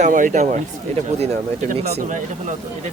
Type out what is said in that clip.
আমার, এটা আমার, এটা পুদিনা না, এটা মিক্সিং। এটা ফেলাও তো, এটা।